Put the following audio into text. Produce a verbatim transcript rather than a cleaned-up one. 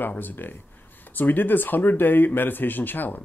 Hours a day. So we did this hundred day meditation challenge.